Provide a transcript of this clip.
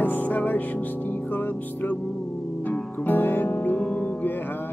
Vesele šustí kolem stromů, kmenů.